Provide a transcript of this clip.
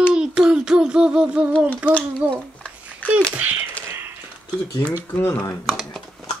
ボンボンボンボンボンボンボンボン。ちょっとギミックがないね。